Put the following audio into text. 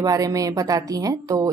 बारे में बताती हैं। तो।